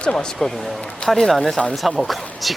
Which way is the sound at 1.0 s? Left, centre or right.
Centre.